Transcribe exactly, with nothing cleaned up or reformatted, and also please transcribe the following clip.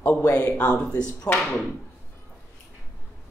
a way out of this problem.